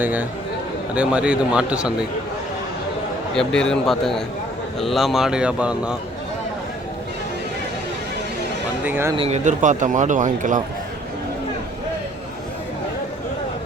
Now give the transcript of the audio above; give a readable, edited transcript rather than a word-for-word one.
அதே மாதிரி இது மாட்டு சந்தை எப்படி இருக்குன்னு பார்த்துங்க. எல்லாம் மாடு வியாபாரம் தான். வந்தீங்கன்னா நீங்கள் எதிர்பார்த்த மாடு வாங்கிக்கலாம்.